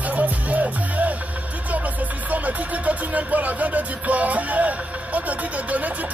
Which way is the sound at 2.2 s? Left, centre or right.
Right.